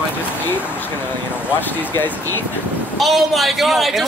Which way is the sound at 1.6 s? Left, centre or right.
Left.